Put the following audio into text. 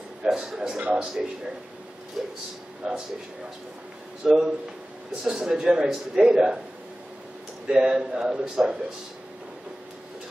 Has the non-stationary weights, non-stationary aspect. So the system that generates the data then looks like this. The